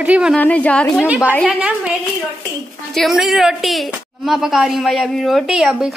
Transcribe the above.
रोटी बनाने जा रही हूँ भाई, मेरी रोटी चिमड़ी रोटी। मम्मा पका रही हूँ भाई अभी रोटी। अभी।